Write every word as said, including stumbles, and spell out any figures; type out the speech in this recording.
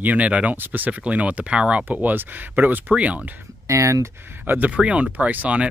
unit. I don't specifically know what the power output was, but it was pre-owned. And uh, the pre-owned price on it